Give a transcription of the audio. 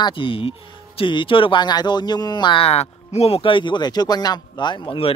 Chỉ chơi được vài ngày thôi, nhưng mà mua một cây thì có thể chơi quanh năm. Đấy, mọi người.